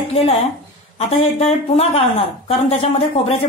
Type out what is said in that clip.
घेतलेलं आहे. आता हे एकदा पुन्हा गाळणार, कारण त्याच्यामध्ये खोबऱ्याचे.